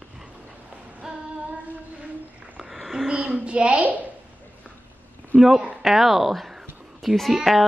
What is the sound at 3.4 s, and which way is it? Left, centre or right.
Speech, right.